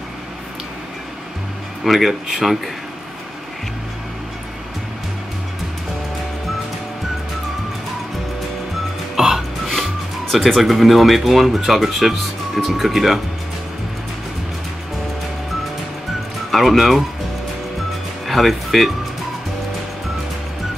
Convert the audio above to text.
I'm gonna get a chunk. Oh, so it tastes like the vanilla maple one with chocolate chips and some cookie dough. I don't know how they fit.